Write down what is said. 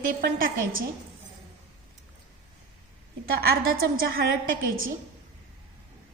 ते पण टाकायचे. इथं अर्धा चमचा हळद टाकायची.